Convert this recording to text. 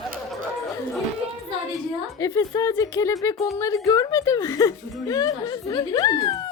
Kelebek sadece ya. Efe sadece kelebek, onları görmedi mi? Çocuğun rengi kaçtı. Su getireyim mi?